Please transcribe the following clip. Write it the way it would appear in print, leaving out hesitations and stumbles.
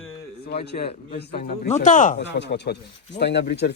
Słuchajcie, weź stań na No tak. Chodź, chodź, chodź, chodź. Stań na breacher.